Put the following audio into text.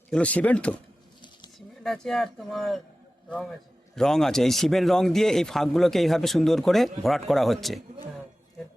এগুলো সিমেন্ট তো? সিমেন্ট আছে আর তোমার রং আছে। রং আছে। এই সিমেন্ট রং দিয়ে এই ফাঁকগুলোকে এইভাবে সুন্দর করে ভরাট করা হচ্ছে। হ্যাঁ।